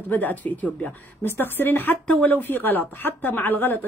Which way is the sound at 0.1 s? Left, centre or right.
Left.